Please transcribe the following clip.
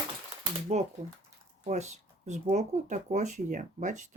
Збоку. Ось, збоку також є. Бачите?